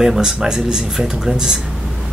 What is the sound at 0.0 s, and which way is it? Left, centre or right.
Speech, centre.